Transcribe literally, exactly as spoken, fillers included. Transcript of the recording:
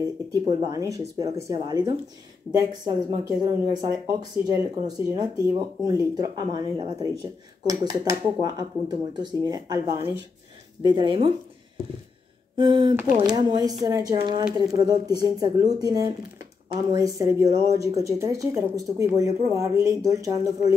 È tipo il Vanish, spero che sia valido. Dexal smacchiatore universale Oxygel con ossigeno attivo, un litro a mano in lavatrice, con questo tappo qua appunto molto simile al Vanish. Vedremo. Uh, poi amo essere, c'erano altri prodotti senza glutine, amo essere biologico eccetera eccetera. Questo qui voglio provarli, dolciando.